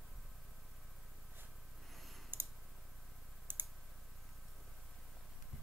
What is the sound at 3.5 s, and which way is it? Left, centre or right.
Clicking, right.